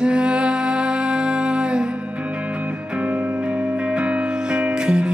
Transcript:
괜히.